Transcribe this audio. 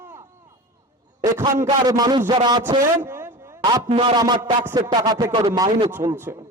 এখানকার মানুষ যারা আছেন, আপনার আমার ট্যাক্সের টাকা থেকে ওর মাইনে চলছে।